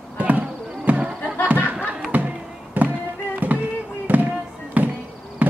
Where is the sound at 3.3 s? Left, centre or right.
Right.